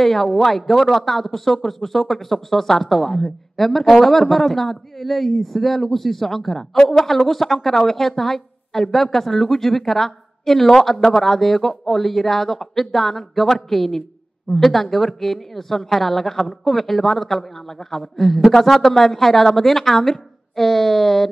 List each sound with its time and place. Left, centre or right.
0.0 s a man's voice: centre
6.8 s a woman's voice: centre